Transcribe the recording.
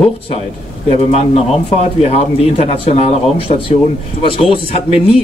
Hochzeit der bemannten Raumfahrt. Wir haben die internationale Raumstation. So was Großes hatten wir nie.